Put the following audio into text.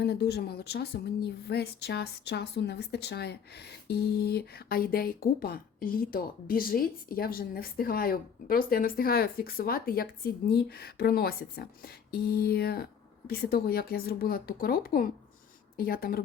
Мене дуже мало часу, мені весь час часу не вистачає. А ідей купа, літо біжить, я вже не встигаю, просто я не встигаю фіксувати, як ці дні проносяться. І після того, як я зробила ту коробку, я там